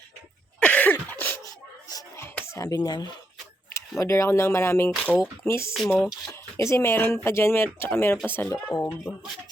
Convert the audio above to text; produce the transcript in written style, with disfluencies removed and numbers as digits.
Sabi niya, order ako ng maraming Coke mismo. Kasi meron pa dyan, tsaka meron pa sa loob.